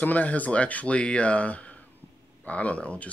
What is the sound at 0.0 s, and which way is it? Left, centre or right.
Speech, left.